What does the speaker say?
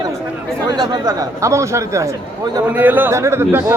আমাকে সারিতে আহেন। উনি এলো। দেন এটা দেন, ব্যাগটা।